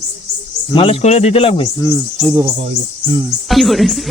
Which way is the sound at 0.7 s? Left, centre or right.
Left.